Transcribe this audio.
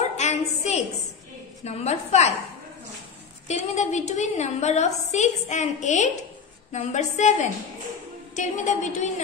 And 6. Number 5. Tell me the between number of 6 and 8. Number 7. Tell me the between